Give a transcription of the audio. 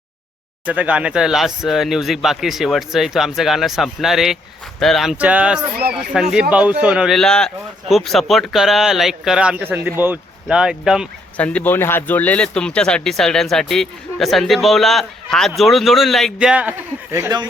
आता गाण्याचं last music बाकी शेवटचं, इथं आमचं गाणं संपणार आहे. तर आमच्या संदीप भाऊ सोनवलेला खूप सपोर्ट करा, लाईक करा. आमच्या संदीप भाऊला एकदम, संदीप भाऊने हात जोडलेले तुमच्यासाठी, सगळ्यांसाठी. तर संदीप भाऊला हात जोडून जोडून लाईक द्या. एकदम.